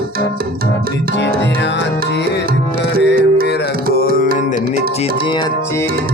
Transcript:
नीची जियां चीज करे मेरा गोविंद, नीची जियां चीज।